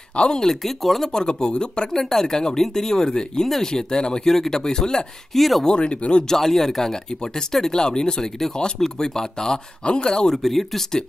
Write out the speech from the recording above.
அவங்களுக்கு குழந்தை பிறக்க போகுது, பிரெக்னண்டா இருக்காங்க அப்படின்னு தெரிய வருது. இந்த விஷயத்த நம்ம ஹீரோ கிட்ட போய் சொல்ல ஹீரோவும் ரெண்டு பேரும் ஜாலியா இருக்காங்க. இப்போ டெஸ்ட் எடுக்கலாம் அப்படின்னு சொல்லிக்கிட்டு ஹாஸ்பிட்டலுக்கு போய் பார்த்தா அங்கதான் ஒரு பெரிய ட்விஸ்ட்.